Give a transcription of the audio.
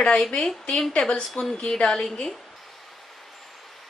कढ़ाई में 3 टेबलस्पून घी डालेंगे।